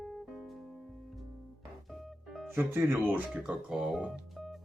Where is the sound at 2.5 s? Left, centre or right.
Right.